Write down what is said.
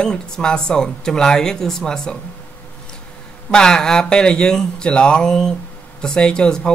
ស្មើ0 ចម្លើយវាគឺស្មើ0។ បាទ ពេលដែលយើងច្រឡងសរសេរចូលសៀវភៅ។